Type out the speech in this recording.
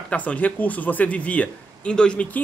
Captação de recursos, você vivia em 2015.